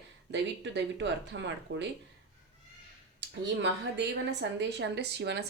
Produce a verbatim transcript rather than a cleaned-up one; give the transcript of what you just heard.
ದಯವಿಟ್ಟು ದಯವಿಟ್ಟು ಅರ್ಥ ಮಾಡ್ಕೊಳ್ಳಿ. ಈ ಮಹಾದೇವನ ಸಂದೇಶ ಅಂದರೆ ಶಿವನ.